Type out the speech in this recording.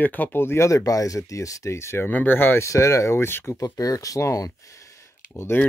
A couple of the other buys at the estate sale. Remember how I said I always scoop up Eric Sloane? Well, there.